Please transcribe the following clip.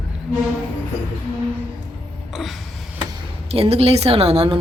ఎందుకు లేసావు నాన్న? నువ్వు?